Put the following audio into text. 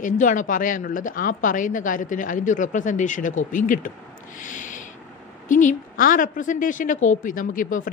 എന്തുവാണോ പറയാനുള്ളത് ആ പറയുന്ന കാര്യത്തിന് അതിന്റെ റെപ്രസെൻറ്റേഷന്റെ കോപ്പിയും കിട്ടും. ഇനിയും ആ റെപ്രസെൻറ്റേഷന്റെ കോപ്പി നമുക്കിപ്പോൾ.